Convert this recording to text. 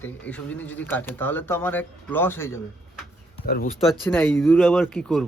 এইসব জিনিস যদি কাটে তাহলে তো আমার এক লস হয়ে যাবে। আর বুঝতে পারছি না ইঁদুর আবার কি করব।